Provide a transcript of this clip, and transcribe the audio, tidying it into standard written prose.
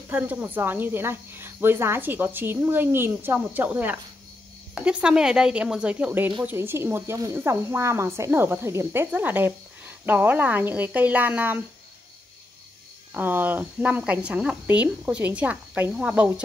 Thân trong một giò như thế này, với giá chỉ có 90.000 cho một chậu thôi ạ. Tiếp sang bên này đây thì em muốn giới thiệu đến cô chú anh chị một trong những dòng hoa mà sẽ nở vào thời điểm Tết rất là đẹp. Đó là những cái cây lan 5 cánh trắng họng tím cô chú anh chị ạ, cánh hoa bầu.